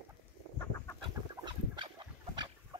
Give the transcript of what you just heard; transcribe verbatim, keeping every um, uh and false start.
(no speech)